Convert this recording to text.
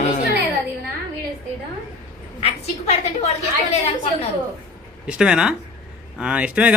ఇష్టం లేదా దీవెన వీడియోస్ తీయడం? అటు సిగ్గుపడుతుంటే వాళ్ళకి ఇష్టం లేదనుకుంటున్నారు. ఇష్టమేనా? ఇష్టమే.